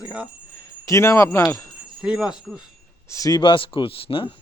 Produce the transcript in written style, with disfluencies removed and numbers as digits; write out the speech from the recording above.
কি নাম আপনার? শ্রীবাস কুচ। শ্রীবাস কুচ না?